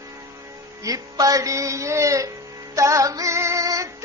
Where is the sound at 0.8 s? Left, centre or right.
Right.